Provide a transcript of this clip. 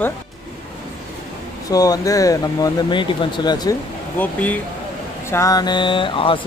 So வந்து நம்ம வந்து மினி டிஃபன் சொல்லியாச்சு. கோபி, ஷானு, ஆசி.